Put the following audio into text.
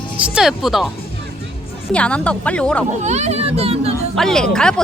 진짜 예쁘다. 아니, 안 한다고 빨리 오라고. 빨리 가요.